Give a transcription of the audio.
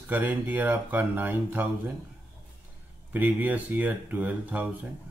Current year आपका 9,000, previous year 12,000।